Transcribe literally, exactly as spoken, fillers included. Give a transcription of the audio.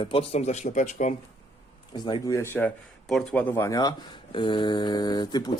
Pod tą zaślepeczką znajduje się port ładowania yy, typu.